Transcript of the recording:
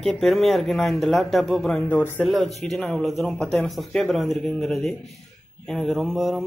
எனக்கே பெருமையாக இருக்குது. நான் இந்த லேப்டாப்பு அப்புறம் இந்த ஒரு செல்லை வச்சுக்கிட்டு நான் இவ்வளோ தூரம் 10,000 சப்ஸ்கிரைபர் வந்திருக்குங்கிறது எனக்கு ரொம்ப ரொம்ப.